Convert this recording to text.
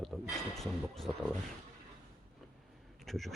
Da 3.99'da da var. Çocuk.